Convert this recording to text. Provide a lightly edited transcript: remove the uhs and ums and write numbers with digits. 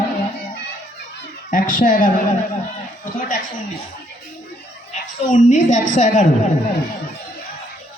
111। প্রথমে 119, 119, 111।